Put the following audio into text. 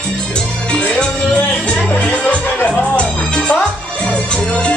Ha?